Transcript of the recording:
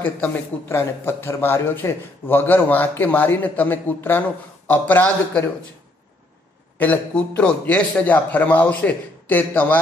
કે તમે કૂતરાને પથ્થર માર્યો છે, વગર વાંકે મારીને તમે કૂતરાનો અપરાધ કર્યો છે, એટલે કૂતરો જે સજા ફરમાવશે તે તમારા.